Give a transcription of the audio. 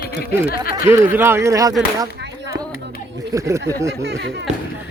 อยู่นี่พี่น้อง อยู่นี่ครับ อยู่นี่ครับ